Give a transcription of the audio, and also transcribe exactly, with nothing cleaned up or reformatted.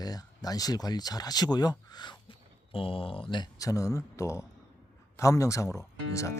난실 관리 잘 하시고요. 어, 네, 저는 또 다음 영상으로 인사.